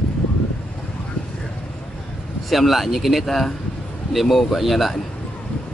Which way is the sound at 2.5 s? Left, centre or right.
Centre.